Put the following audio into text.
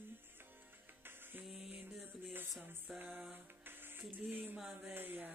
Intet bliver som før. Det er lige meget, hvad jeg.